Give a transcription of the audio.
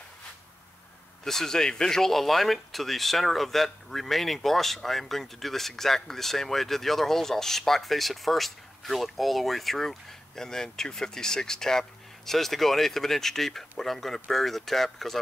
This is a visual alignment to the center of that remaining boss. I am going to do this exactly the same way I did the other holes. I'll spot face it first, drill it all the way through, and then 256 tap. It says to go an eighth of an inch deep, but I'm going to bury the tap because I